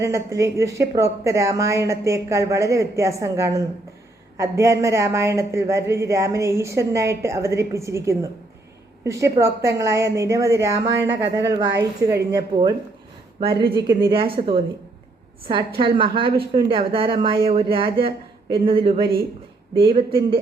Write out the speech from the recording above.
അവതരണത്തിലും ഋഷിപ്രോക്ത രാമായണത്തേക്കാൾ വളരെ വ്യത്യാസം കാണുന്നു. അധ്യാത്മ രാമായണത്തിൽ വരരുചി രാമനെ ഈശ്വരനായിട്ട് അവതരിപ്പിച്ചിരിക്കുന്നു. ഋഷിപ്രോക്തങ്ങളായ നിരവധി രാമായണ കഥകൾ വായിച്ചു കഴിഞ്ഞപ്പോൾ വരരുചിക്ക് നിരാശ തോന്നി. സാക്ഷാൽ മഹാവിഷ്ണുവിന്റെ അവതാരമായ ഒരു രാജാവെന്നതിലുപരി ദൈവത്തിന്റെ